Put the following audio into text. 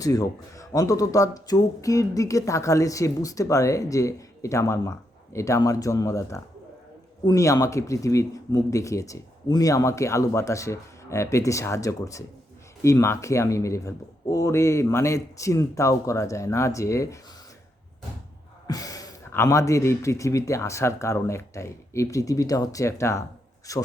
হোক, অন্তত তার চোখের দিকে তাকালে সে বুঝতে পারে যে এটা আমার মা, এটা আমার জন্মদাতা, উনি আমাকে পৃথিবীর মুখ দেখিয়েছে, উনি আমাকে আলো বাতাসে পেতে সাহায্য করছে, এই মাকে আমি মেরে ফেলবো। ওরে মানে চিন্তাও করা যায় না যে আমাদের এই পৃথিবীতে আসার কারণ একটাই, এই পৃথিবীটা হচ্ছে একটা।